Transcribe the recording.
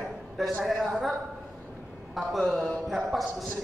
Dan saya harap pihak PAS bersedia.